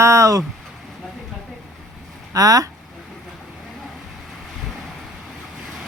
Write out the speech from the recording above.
Ha?